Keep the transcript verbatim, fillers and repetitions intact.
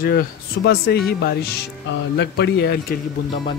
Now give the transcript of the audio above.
सुबह से ही बारिश लग पड़ी है, हल्की हल्की बूंदाबांदी।